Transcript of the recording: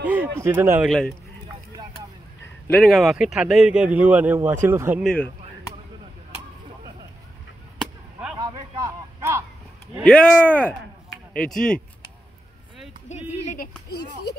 จิตนาไปเลย เล่นงานว่าคือทัดได้แกพี่รู้ว่าเนี่ยว่าชิลุพันนี่ Yeah 18.